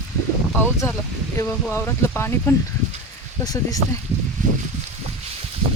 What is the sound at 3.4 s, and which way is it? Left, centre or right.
Speech, left.